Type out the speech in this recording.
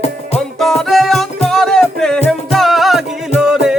অন্তরে অন্তরে প্রেম জাগিল রে।